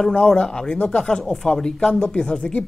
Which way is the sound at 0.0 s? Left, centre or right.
Centre.